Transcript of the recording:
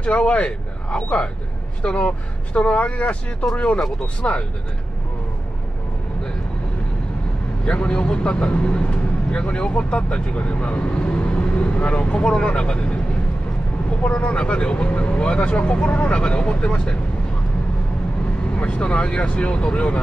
違うわいみたいな、アホか言うて、人の揚げ足取るようなことすな言うてね、ね、逆に怒ったったんですね。逆に怒ったったっていうかね、まあ、心の中でね、心の中で怒って、私は心の中で怒ってましたよ。まあ、人の揚げ足を取るような。